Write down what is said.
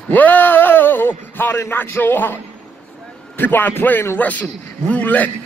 Whoa, harden not your heart. People are playing Russian roulette.